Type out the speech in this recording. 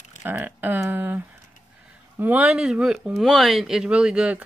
All right. One is really good.